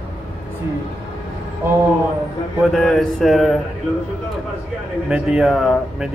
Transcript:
Sí. O puede ser media.